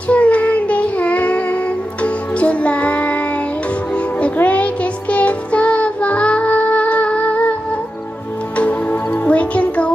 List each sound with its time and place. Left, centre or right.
0.1 s child singing: centre
2.4 s music: centre
4.2 s music: centre
9.2 s music: centre